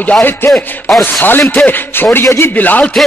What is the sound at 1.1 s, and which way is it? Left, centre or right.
Speech, left.